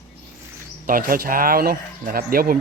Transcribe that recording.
ตอนเช้าๆเนาะนะครับ เดี๋ยวผม